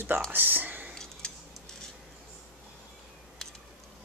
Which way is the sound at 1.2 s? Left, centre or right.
Centre.